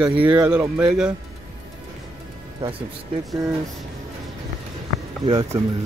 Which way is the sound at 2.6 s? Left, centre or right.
Right.